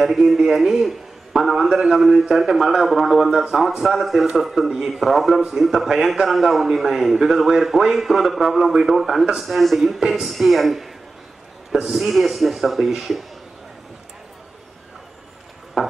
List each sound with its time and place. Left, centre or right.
0.0 s a man's voice: centre
9.2 s a man's voice: centre
9.5 s a man's voice: centre
15.8 s a sound: centre